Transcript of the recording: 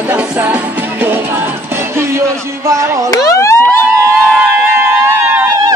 Dançar, que hoje vai rolar.